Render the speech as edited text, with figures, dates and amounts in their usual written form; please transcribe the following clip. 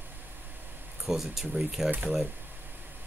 cause it to recalculate.